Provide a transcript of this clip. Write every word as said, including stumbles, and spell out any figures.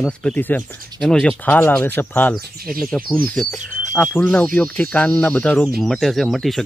વનસ્પતિ છે એનો જે ફાલ આવે છે, ફાલ એટલે કે ફૂલ છે, આ ફૂલના ઉપયોગથી કાનના બધા રોગ મટે છે, મટી શકે.